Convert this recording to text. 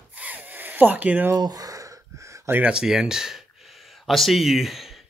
Fucking hell. I think that's the end. I see you.